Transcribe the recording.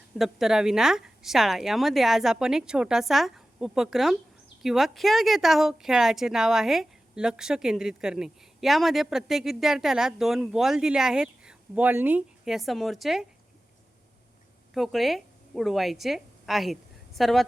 दप्तराविना शाळा. यामध्ये आज आपण एक छोटासा उपक्रम किंवा खेळ घेत आहोत. खेळाचे नाव आहे लक्ष केंद्रित करणे. यामध्ये प्रत्येक विद्यार्थ्याला दोन बॉल दिले आहेत. बॉलनी या समोरचे ठोकळे उडवायचे आहेत. सर्वात.